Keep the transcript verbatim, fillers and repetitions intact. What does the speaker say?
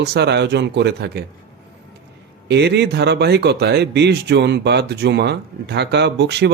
জলসার আয়োজন করে থাকে। এরই ধারাবাহিকতায় বিশ জুন বাদ জুমা ঢাকা বকশী।